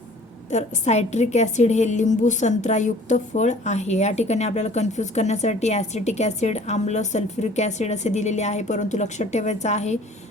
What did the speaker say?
तर citric acid हे लिंबू संत्रायुक्त फळ आहे. या ठिकाणी आपल्याला कन्फ्यूज करण्यासाठी ॲसिटिक ॲसिड, आम्ल, सल्फ्युरिक ॲसिड असे दिलेले आहे, परंतु लक्षात ठेवायचं आहे.